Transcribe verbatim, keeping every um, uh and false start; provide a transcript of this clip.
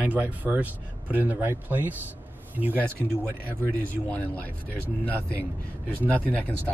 Right first, put it in the right place, and you guys can do whatever it is you want in life. There's nothing, there's nothing that can stop.